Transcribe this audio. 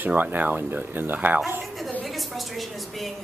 Right now in the House? I think that the biggest frustration is being